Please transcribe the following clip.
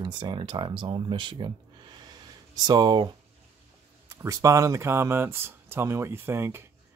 Standard Time Zone, Michigan. So respond in the comments. Tell me what you think.